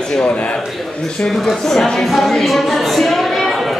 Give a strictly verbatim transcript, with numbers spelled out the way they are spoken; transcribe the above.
Commissione educazione. Siamo in fase di votazione.